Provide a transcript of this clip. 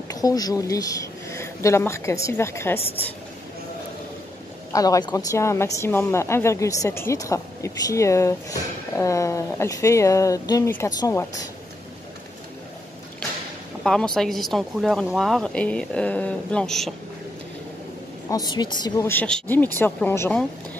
Trop jolie, de la marque Silvercrest. Alors elle contient un maximum 1,7 litres et puis elle fait 2400 watts. Apparemment ça existe en couleur noire et blanche. Ensuite, si vous recherchez des mixeurs plongeants,